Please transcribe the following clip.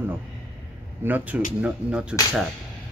Not to tap.